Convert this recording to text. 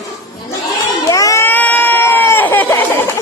Yay!